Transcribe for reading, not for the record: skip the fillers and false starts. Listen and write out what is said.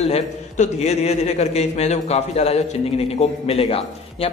है, तो धीरे धीरे धीरे करके इसमें जो काफ़ी ज़्यादा जो चेंजिंग देखने को मिलेगा। यहाँ।